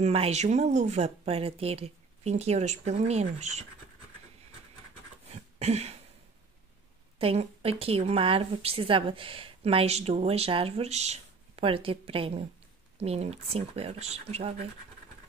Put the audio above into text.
Mais uma luva para ter 20 euros pelo menos. Tenho aqui uma árvore, precisava de mais duas árvores para ter prémio mínimo de 5 euros. Vamos lá ver.